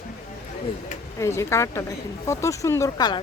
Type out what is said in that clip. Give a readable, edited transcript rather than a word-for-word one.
এই যে কালারটা দেখেন কত সুন্দর কালার।